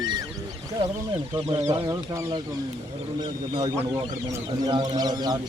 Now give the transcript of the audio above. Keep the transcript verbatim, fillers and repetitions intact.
ఇంకా ఎక్కడ ఉన్నాయండి? ఇక్కడ ఎర్ర ఛానల్ ఉన్నాయండి. ఎక్కడ ఉన్నాయి? అయిపోయింది. అక్కడ.